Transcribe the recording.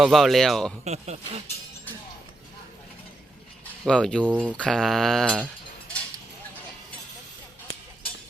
เว้าแล้ว เว้าอยู่ค่ะ